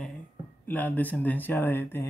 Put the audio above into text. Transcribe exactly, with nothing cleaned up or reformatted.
La descendencia de, de